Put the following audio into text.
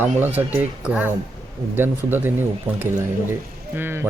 लहान मुलांसाठी एक उद्यानसुद्धा त्यांनी ओपन केलं आहे, म्हणजे.